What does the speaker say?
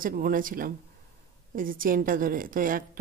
বুনেছিলাম এই যে চেনটা ধরে, তো একটা।